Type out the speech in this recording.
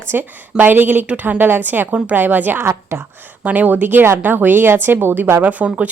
বাইরে গেলে একটু ঠান্ডা লাগছে। এখন প্রায় বাজে 8টা, মানে ওদিকে রান্না হয়েই গেছে। বৌদি বারবার ফোন করছে।